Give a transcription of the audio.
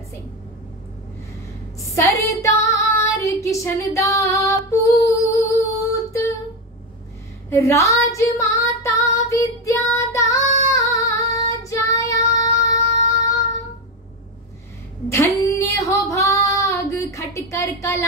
सिंह। सरदार किशन दा पूत, राजमाता विद्या दा जाया, धन्य हो भाग खटकर कला।